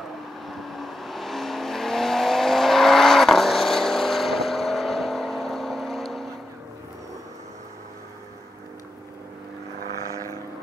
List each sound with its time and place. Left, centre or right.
0.5 s vehicle: centre